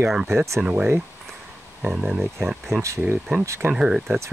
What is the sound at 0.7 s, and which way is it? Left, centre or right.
Speech, centre.